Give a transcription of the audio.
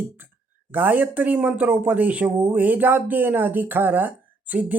ಗಾಯತ್ರಿ ಮಂತ್ರೋಪದೇಶವು ವೇದಾಧ್ಯಯನ ಅಧಿಕಾರ ಸಿದ್ಧಿ.